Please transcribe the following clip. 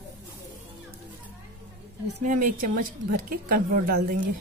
इसमें हम 1 चम्मच भर के कॉर्नफ्लोर डाल देंगे।